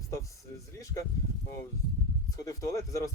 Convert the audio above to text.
Встав з ліжка, сходив в туалет і зараз.